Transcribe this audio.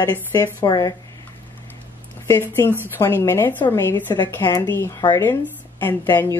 Let it sit for 15 to 20 minutes, or maybe till the candy hardens, and then you